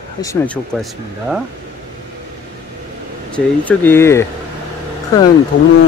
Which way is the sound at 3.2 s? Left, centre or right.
Centre.